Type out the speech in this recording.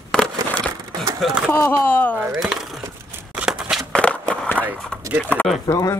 Oh. All right, ready? All right, get this. Filming?